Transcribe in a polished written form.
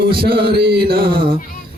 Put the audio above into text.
সরে না।